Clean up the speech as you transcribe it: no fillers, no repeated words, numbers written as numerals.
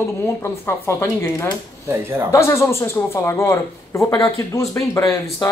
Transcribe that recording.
Todo mundo, para não faltar ninguém, né? É, geral. Das resoluções que eu vou falar agora, eu vou pegar aqui duas bem breves, tá?